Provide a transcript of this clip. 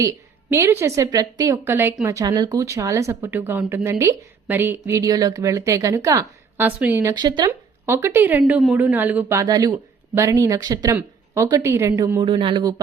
మీరు చేసే ప్రతి ఒక్క లైక్ మా ఛానల్కు చాలా సపోర్టివ్గా ఉంటుందండి. మరి వీడియోలోకి వెళితే గనుక అశ్విని నక్షత్రం 1, 2, 3, 4 పాదాలు, భరణి నక్షత్రం 1, 2, 3, 4.